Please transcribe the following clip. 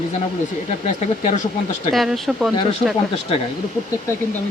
Reasonable হয়েছে। এটা price থাকবে 1350 টাকা। 1350 টাকা। 1350 টাকা। এগুলো প্রত্যেকটা কিন্তু আমি।